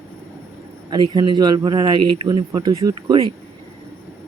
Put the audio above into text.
আর এখানে জল ভরার আগে একটুখানি ফটোশ্যুট করে।